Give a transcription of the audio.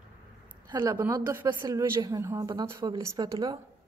هلا بنظف بس الوجه من هون، بنظفه بالسباتولا.